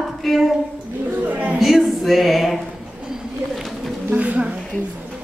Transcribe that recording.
Бизе.